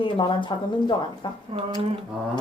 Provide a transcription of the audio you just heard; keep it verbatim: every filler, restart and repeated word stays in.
말한 작은 흔적 아닐까? 음. 아.